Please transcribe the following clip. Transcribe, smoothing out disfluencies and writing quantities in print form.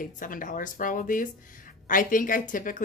Paid $7 for all of these. I think I typically